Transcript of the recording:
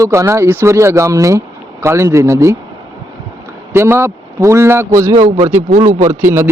તાલુકાના ઈશ્વરિયા ગામની કાલિંદ્રી નદી, તેમાં પુલના કોઝવે ઉપરથી, પુલ ઉપરથી નદી.